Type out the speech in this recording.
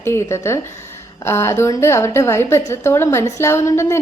ചെയ്തത്. അതുകൊണ്ട് അവരുടെ വൈബ് എത്രത്തോളം മനസ്സിലാവുന്നുണ്ടെന്ന്.